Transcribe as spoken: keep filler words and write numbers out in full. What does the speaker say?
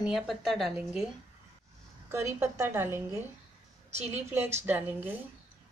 धनिया पत्ता डालेंगे, करी पत्ता डालेंगे, चिली फ्लेक्स डालेंगे।